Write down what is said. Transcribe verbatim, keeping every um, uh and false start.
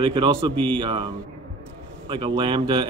They could also be um, like a lambda.